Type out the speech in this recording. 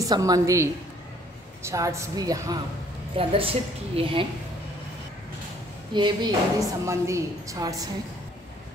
संबंधी चार्ट्स भी यहाँ प्रदर्शित किए हैं। ये भी हिंदी संबंधी चार्ट्स हैं।